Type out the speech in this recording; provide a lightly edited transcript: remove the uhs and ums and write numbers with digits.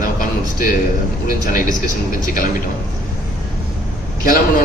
உட்காந்து முடிச்சுட்டு முடிஞ்சு, அன்னைக்கு டிஸ்கஷன் முடிஞ்சு கிளம்பிட்டோம். கிளம்புனோடனே.